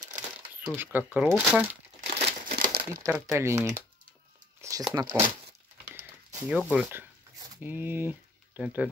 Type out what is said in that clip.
Сушка кропа и тортеллини с чесноком. Йогурт и...